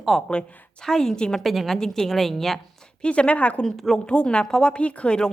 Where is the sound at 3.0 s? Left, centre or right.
Left.